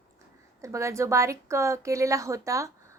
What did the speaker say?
तर बघा, जो बारीक केलेला होता.